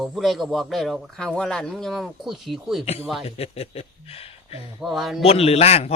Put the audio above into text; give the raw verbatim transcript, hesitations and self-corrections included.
ผู้ใดก็บอกได้หรอกข้างหัวล้านมึงอย่ามาคุยขี้คุยปัจจุบันเออเพราะว่า บนหรือล่าง